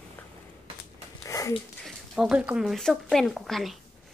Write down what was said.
먹을 것만 쏙 빼놓고 가네.